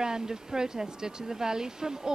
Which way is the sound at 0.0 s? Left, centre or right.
Centre.